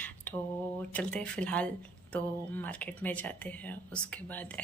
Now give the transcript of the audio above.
तो चलते हैं फ़िलहाल तो मार्केट में जाते हैं, उसके बाद।